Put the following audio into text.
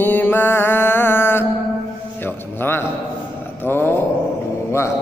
Ma. Yuk sama-sama. 1, 2.